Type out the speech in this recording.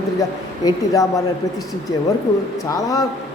NT Ramarao ప్రతిష్ఠించే వరకు చాలా.